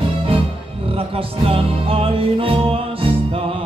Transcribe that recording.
Rakastan ainoastaan.